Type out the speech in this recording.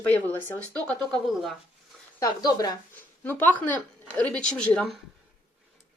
Появилася. Ось тока-тока вилила. Так, добре. Ну, пахне рибячим жиром.